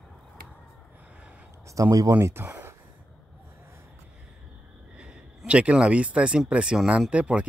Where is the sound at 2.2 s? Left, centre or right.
Right.